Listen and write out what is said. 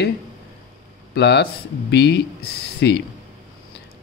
Plus B C.